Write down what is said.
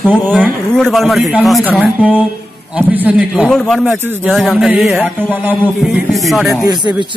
और rural development दी, खास कर में रूरल डेवलपमेंट च ज्यादा जानकारी एह् ऐ कि साढ़े देश दे बिच।